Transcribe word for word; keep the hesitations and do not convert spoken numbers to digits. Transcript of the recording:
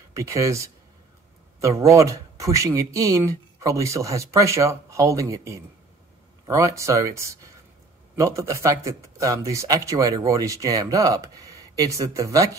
Because the rod pushing it in probably still has pressure holding it in, right? So it's not that the fact that um, this actuator rod is jammed up, it's that the vacuum